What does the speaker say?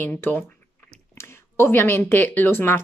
Ovviamente lo smalto.